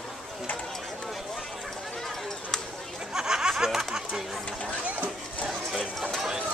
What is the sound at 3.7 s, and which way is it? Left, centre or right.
Music, centre.